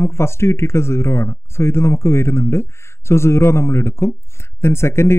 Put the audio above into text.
നമുക്ക് ഫസ്റ്റ് കിട്ടിയിട്ടുള്ള 0 ആണ്. സോ ഇത് നമുക്ക് വരുന്നുണ്ട്. സോ 0 നമ്മൾ എടുക്കും. Then second.